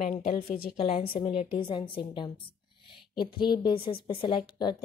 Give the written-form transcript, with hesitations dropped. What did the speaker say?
Mental, physical and similarities and symptoms. ये three basis पे select करते।